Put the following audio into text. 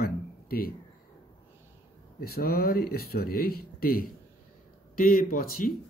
टे यसरी यसरी है, टे टे पछि।